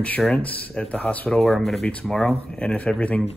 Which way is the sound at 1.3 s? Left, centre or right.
Centre.